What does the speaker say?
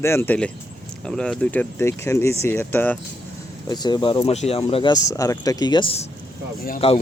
দেন তাইলে আমরা দুইটা দেখে নিয়েছি, একটা হচ্ছে 12 মাসি আমড়া গাছ আর একটা কি গাছ? কাউ।